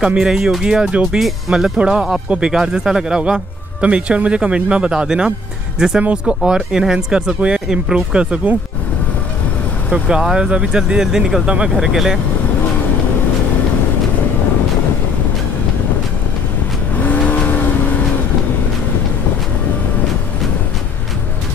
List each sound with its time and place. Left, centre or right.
0.0 s speech: centre
10.0 s speech: centre
11.4 s speech: centre
11.7 s speech: centre
16.9 s vehicle: left